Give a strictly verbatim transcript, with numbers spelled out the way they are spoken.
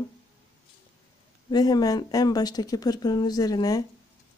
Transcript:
Ve hemen en baştaki pırpırın üzerine.